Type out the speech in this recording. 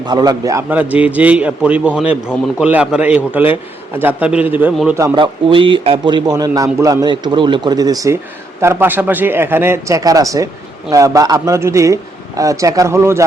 ভালো লাগবে। আপনারা যে যেই পরিবহনে ভ্রমণ করলে আপনারা এই হোটেলে যাত্রা বিরতি দেবে, মূলত আমরা ওই পরিবহনের নামগুলো আমরা একটু পরে উল্লেখ করে দিতেছি। তার পাশাপাশি এখানে চেকার আছে, বা আপনারা যদি চেকার হলো।